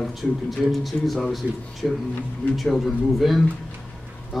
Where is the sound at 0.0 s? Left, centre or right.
Centre.